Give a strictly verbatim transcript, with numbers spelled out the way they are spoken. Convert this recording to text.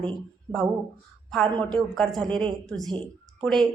भाऊ, फार मोठे उपकार झाले रे तुझे. पुढे.